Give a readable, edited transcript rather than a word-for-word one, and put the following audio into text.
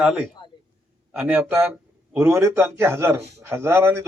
आले आणि आता उर्वरित आणखी 1000 1000 आणि.